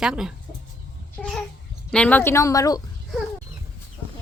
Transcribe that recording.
จักเนี่ย แม่นบ่กินนมบ่ลูก?